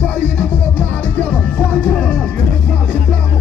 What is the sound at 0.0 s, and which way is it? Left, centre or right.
Music, left.